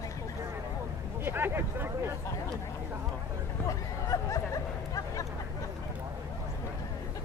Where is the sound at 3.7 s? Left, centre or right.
Left.